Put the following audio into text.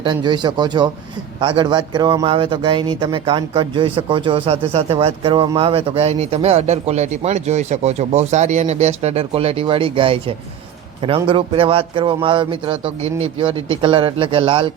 Pattern જોઈ શકો છો. આગળ વાત કરવામાં આવે તો ગાયની તમે કાનકટ જોઈ શકો છો. સાથે સાથે વાત કરવામાં આવે તો ગાયની તમે અડર ક્વોલિટી પણ જોઈ શકો છો. બહુ સારી અને બેસ્ટ અડર ક્વોલિટીવાળી ગાય છે. રંગરૂપે વાત કરવામાં આવે મિત્રો, તો ગીરની પ્યોરિટી કલર એટલે કે લાલ.